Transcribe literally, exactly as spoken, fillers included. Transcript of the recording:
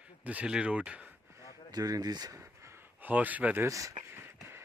This hilly road during these harsh weathers.